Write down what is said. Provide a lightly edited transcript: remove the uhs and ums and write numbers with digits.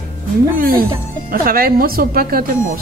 Dan gaan wij mossel pakken de mos.